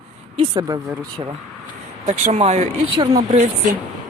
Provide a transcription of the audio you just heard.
І себе виручила. Так що маю і чорнобривці.